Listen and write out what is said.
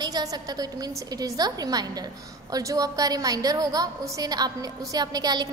नहीं जा सकता, तो it means it is the remainder. और जो आपका रिमाइंडर होगा उसे आपने क्या लिखना?